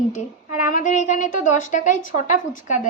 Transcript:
আর আমাদের এখানে তো 10 টাকায় 6টা ফুচকা দেয়।